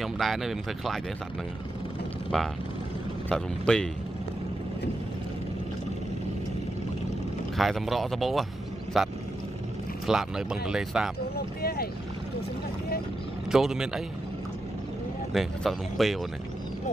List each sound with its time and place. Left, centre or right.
0.0 s speech: centre
2.3 s speech: centre
7.5 s speech: centre
11.3 s a sound: left
13.5 s speech: centre
15.3 s speech: centre